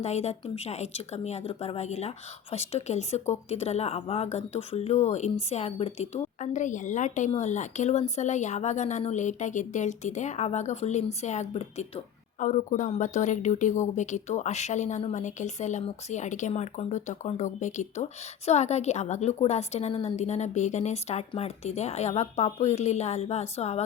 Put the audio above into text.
ಒಂದು 5-10 ನಿಮಿಷ ಹೆಚ್ಚು ಕಮ್ಮಿ ಆದರೂ ಪರವಾಗಿಲ್ಲ. ಫಸ್ಟು ಕೆಲ್ಸಕ್ಕೆ ಹೋಗ್ತಿದ್ರಲ್ಲ, ಅವಾಗಂತೂ ಫುಲ್ಲು ಹಿಂಸೆ ಆಗಿಬಿಡ್ತಿತ್ತು. ಅಂದರೆ ಎಲ್ಲ ಟೈಮು ಅಲ್ಲ, ಕೆಲವೊಂದು ಸಲ ಯಾವಾಗ ನಾನು ಲೇಟಾಗಿ ಎದ್ದೇಳ್ತಿದ್ದೆ ಆವಾಗ ಫುಲ್ ಹಿಂಸೆ ಆಗಿಬಿಡ್ತಿತ್ತು. ಅವರು ಕೂಡ 9:30ಗೆ ಡ್ಯೂಟಿಗೆ ಹೋಗಬೇಕಿತ್ತು. ಅಷ್ಟರಲ್ಲಿ ನಾನು ಮನೆ ಕೆಲಸ ಎಲ್ಲ ಮುಗಿಸಿ ಅಡುಗೆ ಮಾಡಿಕೊಂಡು ತಗೊಂಡು ಹೋಗಬೇಕಿತ್ತು. ಸೊ ಹಾಗಾಗಿ ಆವಾಗಲೂ ಕೂಡ ಅಷ್ಟೇ, ನಾನು ನನ್ನ ದಿನನ ಬೇಗನೆ ಸ್ಟಾರ್ಟ್ ಮಾಡ್ತಿದ್ದೆ. ಯಾವಾಗ ಪಾಪು ಇರಲಿಲ್ಲ ಅಲ್ವಾ, ಸೊ ಆವಾಗ.